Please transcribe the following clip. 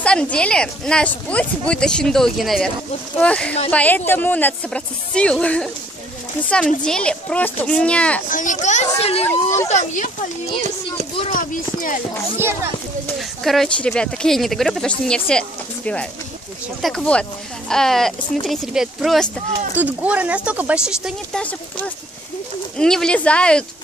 На самом деле, наш путь будет очень долгий, наверное. Ох, поэтому надо собраться с сил. На самом деле, просто у меня... А не кажется ли, мы вон там ехали и Синегору объясняли? Короче, ребят, так я не договорю, потому что меня все сбивают. Так вот, смотрите, ребят, просто тут горы настолько большие, что они даже просто не влезают.